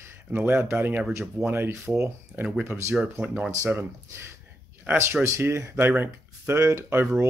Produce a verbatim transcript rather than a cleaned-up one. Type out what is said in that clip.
An allowed batting average of one eighty-four and a whip of zero point nine seven. Astros here, they rank third overall.